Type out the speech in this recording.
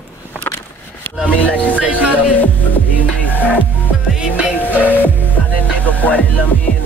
Love me like she say she love me. Believe me, believe me. I'm that nigga boy that love me.